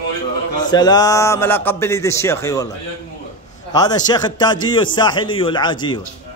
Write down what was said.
سلام على قبل يد الشيخ. اي والله هذا الشيخ التاجي الساحلي العاجي.